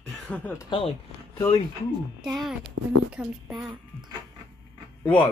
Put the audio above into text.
Telling who? Dad, when he comes back. What?